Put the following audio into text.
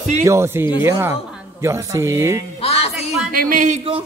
Yo sí, hija. Yo sí. Ah, sí. En México.